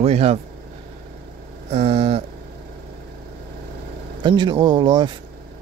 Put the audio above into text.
We have engine oil life.